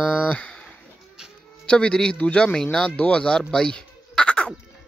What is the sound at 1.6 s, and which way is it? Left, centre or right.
A man's voice, centre.